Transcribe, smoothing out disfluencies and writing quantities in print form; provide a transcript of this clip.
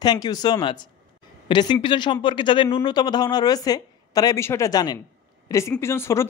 Thank you so much. Racing pigeon সম্পর্কে যাদের ন্যূনতম ধারণা রয়েছে তারা এই বিষয়টা জানেন। রেসিং পিজন ছোট।